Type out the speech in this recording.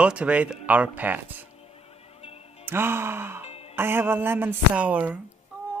Cultivate our pets. I have a lemon sour.